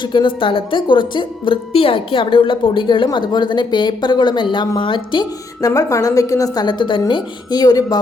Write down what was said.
സൂക്ഷിക്കുന്ന സ്ഥലത്ത് കുറച്ച് വൃത്തിയാക്കി അവിടെയുള്ള പൊടികളും അതുപോലെ തന്നെ പേപ്പറുകളും എല്ലാം മാറ്റി നമ്മൾ പണം വെക്കുന്ന സ്ഥലത്ത് തന്നെ ഈ ഒരു